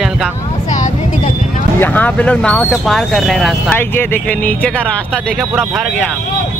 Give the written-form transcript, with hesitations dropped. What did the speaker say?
का। यहाँ पे लोग नाव से पार कर रहे हैं रास्ता। ये देखे नीचे का रास्ता देखे पूरा भर गया।